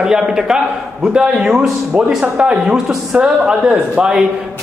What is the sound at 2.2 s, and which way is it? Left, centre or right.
Speech, right.